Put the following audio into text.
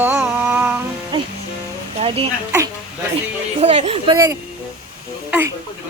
Ay, daddy. Ay, ay, ay.